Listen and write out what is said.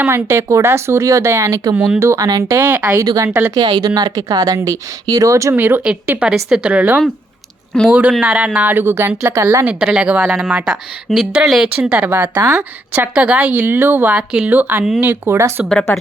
అంటే కూడా సూర్యోదయానికి ముందు అని అంటే 5 గంటలకి 5:30కి కాదండి. ఈరోజు మీరు ఎట్టి పరిస్థితులలో 3:30 4 గంటల కల్లా నిద్ర లెగవాలన్నమాట. నిద్ర లేచిన తర్వాత చక్కగా ఇల్లు వాకిళ్ళు అన్నీ కూడా.